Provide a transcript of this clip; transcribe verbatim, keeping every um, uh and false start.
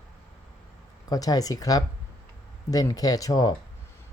ก็ใช่สิครับ เล่นแค่ชอบ